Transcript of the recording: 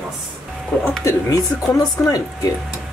ます。これ合ってる？水こんな少ないのっけ？